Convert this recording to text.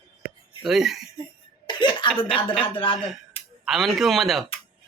ওই। আদর আদর আদর আদর। আমানকে উমা দাও।